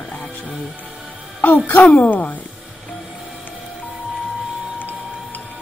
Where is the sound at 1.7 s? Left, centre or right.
Left.